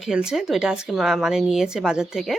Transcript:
খেলছে। তো এটা আজকে মানে নিয়েছে বাজার থেকে।